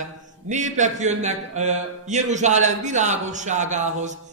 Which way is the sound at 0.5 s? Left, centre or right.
Centre.